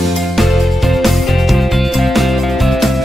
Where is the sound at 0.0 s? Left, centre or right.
Centre.